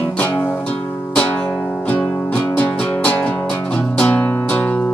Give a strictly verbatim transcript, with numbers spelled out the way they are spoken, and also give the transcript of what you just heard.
(no speech)